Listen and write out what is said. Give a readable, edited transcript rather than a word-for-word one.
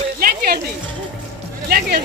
Legacy. Legacy.